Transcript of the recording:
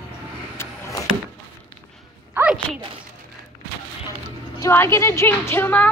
I like Cheetos. Do I get a drink too, Mom?